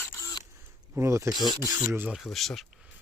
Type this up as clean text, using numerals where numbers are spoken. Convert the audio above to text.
Buna da tekrar uç vuruyoruz arkadaşlar.